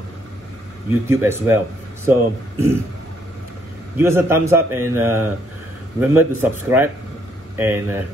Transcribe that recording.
YouTube as well. So give us a thumbs up and remember to subscribe and